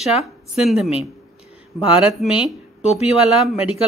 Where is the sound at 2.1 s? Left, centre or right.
Centre.